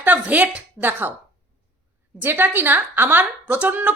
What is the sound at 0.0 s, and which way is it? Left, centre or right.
A woman's voice, right.